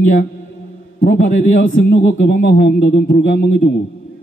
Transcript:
Ya proper area o chwng nugo kwbangma hom dodom program wngwi tongo.